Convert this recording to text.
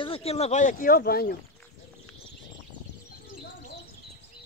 Que ela vai aqui ao banho.